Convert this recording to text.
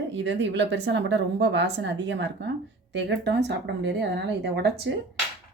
இது வந்து இவ்வளோ பெருசாலாம் போட்டால் ரொம்ப வாசனை அதிகமாக இருக்கும், திகட்டும், சாப்பிட முடியாது. அதனால் இதை உடச்சி.